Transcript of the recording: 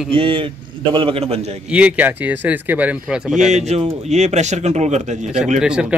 ये double bucket बन जाएगी। ये क्या चीज़ है सर, इसके बारे में थोड़ा सा बता देंगे। ये प्रेशर कंट्रोल करता है जी, रेगुलेटर। प्रेशर।